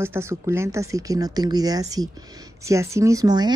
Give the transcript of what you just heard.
Esta suculenta, así que no tengo idea si así mismo es.